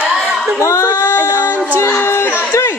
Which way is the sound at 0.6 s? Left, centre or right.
Left.